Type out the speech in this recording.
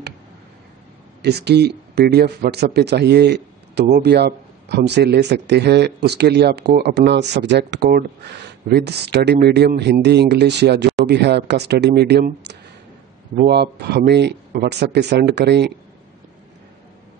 इसकी PDF WhatsApp पे चाहिए तो वो भी आप हमसे ले सकते हैं। उसके लिए आपको अपना subject code with study medium Hindi, English या जो भी है आपका स्टडी मीडियम, वो आप हमें व्हाट्सएप पे सेंड करें।